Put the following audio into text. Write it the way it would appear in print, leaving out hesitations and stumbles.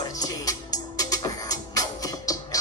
The cheese. I got motion.